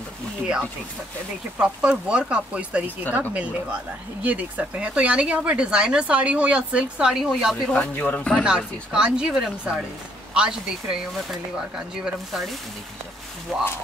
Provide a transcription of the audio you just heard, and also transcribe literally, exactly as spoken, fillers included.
ये आप देख सकते हैं, देखिए प्रॉपर वर्क आपको इस तरीके का मिलने वाला है, ये देख सकते हैं। तो यानी कि यहाँ पर डिजाइनर साड़ी हो या सिल्क साड़ी हो या फिर हो बनारसी कांजीवरम साड़ी, आज देख रही हूँ मैं पहली बार कांजीवरम साड़ी। वाह।